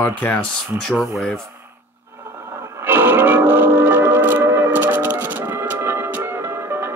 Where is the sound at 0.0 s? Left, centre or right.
Left.